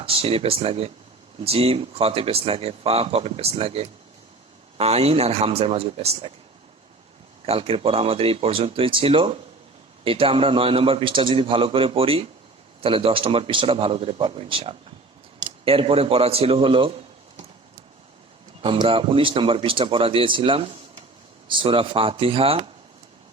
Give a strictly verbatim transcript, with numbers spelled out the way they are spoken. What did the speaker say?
শিনে পেশ লাগে, জিম খতে পেশ লাগে, ফা কফে পেশ লাগে, আইন আর হামজার মাঝে পেশ লাগে। কালকের পর আমাদের এই পর্যন্তই ছিল। এটা আমরা নয় নম্বর পৃষ্ঠা যদি ভালো করে পড়ি তাহলে দশ নম্বর পৃষ্ঠাটা ভালো করে পারবো ইনশাআল্লাহ। এরপরে পড়া ছিল হলো আমরা উনিশ নম্বর পৃষ্ঠা পড়া দিয়েছিলাম সূরা ফাতিহা।